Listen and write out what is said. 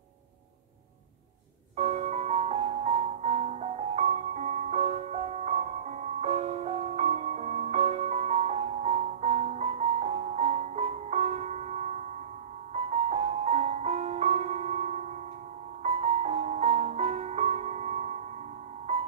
(no speech)